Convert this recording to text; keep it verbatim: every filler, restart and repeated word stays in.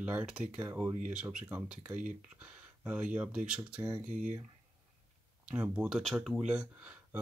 Light thick है और ये सबसे कम थिक है। ये ये आप देख सकते हैं कि ये बहुत अच्छा टूल है।